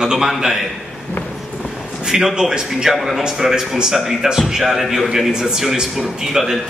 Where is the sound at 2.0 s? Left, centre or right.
Centre.